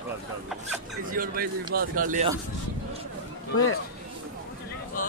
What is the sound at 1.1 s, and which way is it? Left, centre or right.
Speech, right.